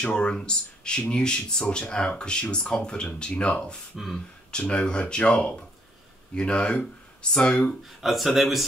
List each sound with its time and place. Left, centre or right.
0.0 s speech: centre
3.9 s speech: centre
4.5 s speech: centre
7.8 s speech: centre